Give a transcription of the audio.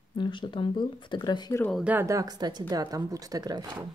Ну, что там был? Фотографировал. Да, кстати, да, там будут фотографии.